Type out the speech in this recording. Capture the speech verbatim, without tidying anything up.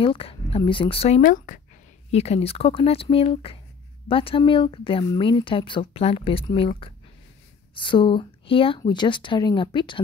Milk. I'm using soy milk. You can use coconut milk, buttermilk. There are many types of plant-based milk. So here we're just stirring a bit.